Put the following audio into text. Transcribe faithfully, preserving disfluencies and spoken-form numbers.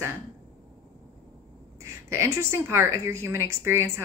The interesting part of your human experience,